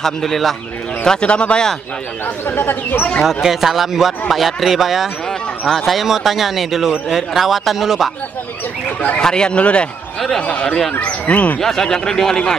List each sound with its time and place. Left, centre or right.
0.0 s a man's voice: centre
1.0 s speech: left
2.4 s speech: left
3.3 s speech: centre
9.2 s speech: left
11.6 s a man's voice: centre